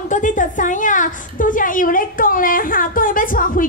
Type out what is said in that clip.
阁你就知影，拄则伊有咧讲咧哈，讲伊欲带。